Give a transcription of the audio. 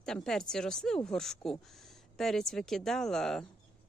Там перці росли у горшку, перець викидала.